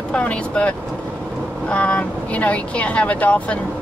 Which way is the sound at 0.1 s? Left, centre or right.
Left.